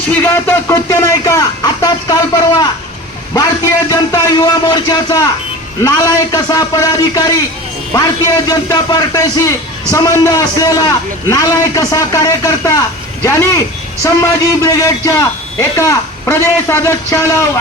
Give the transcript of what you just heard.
विघातक कृत्य नाही का? आताच काल परवा भारतीय जनता युवा मोर्चाचा नालायक असा पदाधिकारी, भारतीय जनता पार्टीशी संबंध असलेला नालायक असा कार्यकर्ता, ज्यांनी संभाजी ब्रिगेडच्या एका प्रदेश अध्यक्षाला.